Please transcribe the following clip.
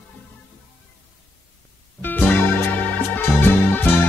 (no speech)